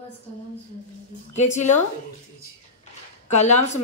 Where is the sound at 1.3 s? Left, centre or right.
Left.